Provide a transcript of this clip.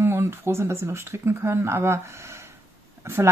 Und froh sind, dass sie noch stricken können, aber vielleicht